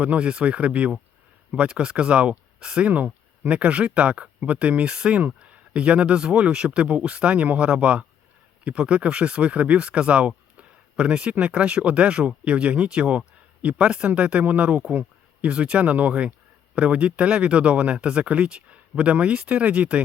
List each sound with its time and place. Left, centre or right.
0.0 s speech: centre
2.9 s speech: right